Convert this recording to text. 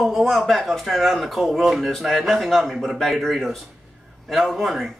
A while back I was stranded out in the cold wilderness and I had nothing on me but a bag of Doritos. And I was wondering,